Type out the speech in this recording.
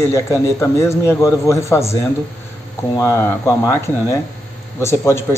Ele a caneta mesmo e agora eu vou refazendo com a máquina, né? Você pode perceber.